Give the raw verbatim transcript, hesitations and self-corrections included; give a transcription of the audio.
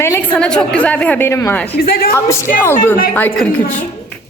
Melek, sana çok güzel bir haberim var. Güzel olmuş. altmış iki mi oldun? Ay, kırk üç.